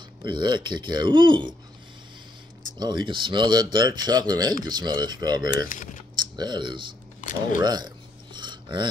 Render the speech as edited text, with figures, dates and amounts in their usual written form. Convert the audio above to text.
Look at that Kit Kat. Ooh. Oh, you can smell that dark chocolate and you can smell that strawberry. That is all right. All right.